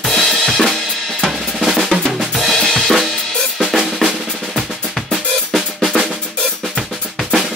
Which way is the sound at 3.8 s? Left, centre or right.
Right.